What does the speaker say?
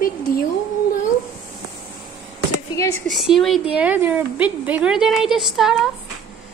Big deal though. So if you guys can see right there, they're a bit bigger than I just thought of.